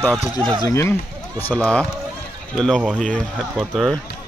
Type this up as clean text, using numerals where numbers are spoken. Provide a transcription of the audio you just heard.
Ta chu chelha jingin, pasal a yellow ho hi headquarter.